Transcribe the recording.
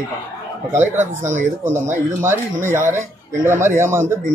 இப்போ collector office நாங்கள் எதுக்கு வந்தோம்னா, இது மாதிரி இனிமேல் யாரும் எங்களை மாதிரி ஏமாந்து.